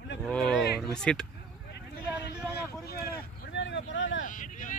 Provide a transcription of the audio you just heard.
ஓ, ஒரு miss hit.